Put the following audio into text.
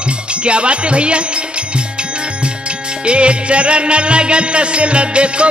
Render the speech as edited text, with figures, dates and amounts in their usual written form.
क्या बात है भैया। ए चरण लगत सिल देखो।